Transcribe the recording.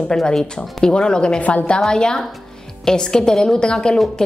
Siempre lo ha dicho. Y bueno, lo que me faltaba ya es que Terelu tenga que